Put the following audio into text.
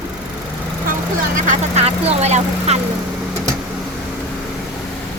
ห้องเครื่องนะคะ สตาร์ทเครื่องไว้แล้วทุกคันเลย